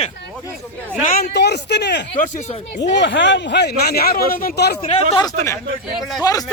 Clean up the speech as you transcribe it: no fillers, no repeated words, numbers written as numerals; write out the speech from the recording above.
ನಾನ್ ತೋರಿಸ್ತೀನಿ. ತೋರಿಸಿ sir. Who am I? ನಾನು ಯಾರು ಅನ್ನೋದನ್ನ ತೋರಿಸ್ತೀನಿ, ತೋರಿಸ್ತೀನಿ, ತೋರಿಸ್ತೀನಿ.